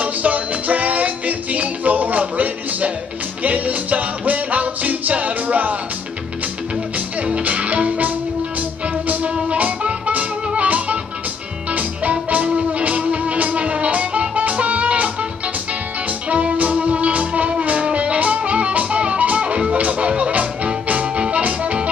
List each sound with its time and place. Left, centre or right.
0.0 s music: right
7.2 s music: right
16.3 s music: right